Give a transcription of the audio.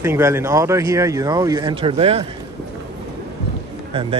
Well in order here, you know, you enter there and then